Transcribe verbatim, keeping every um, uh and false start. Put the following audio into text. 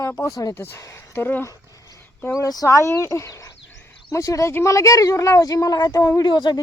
पावसाळ्यातच. तर त्यावेळेस आई म्हशी हिंडायची, मला गॅरेजवर लावायची. मला काय तेव्हा व्हिडिओचा बी.